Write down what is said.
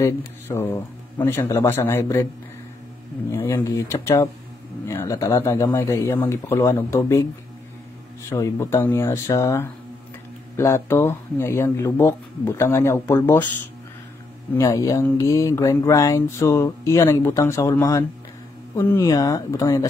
So mo ni siyang kalabasa nga hybrid. Nya iyang gi chop chop, nya lata-lata gamay kay iya man gipakuluan og tubig. So ibutang niya sa plato, nya iyang gilubok, butangan niya og pulbos, nya iyang gi grind grind. So iya nang ibutang sa hulmahan. Unya ibutang niya.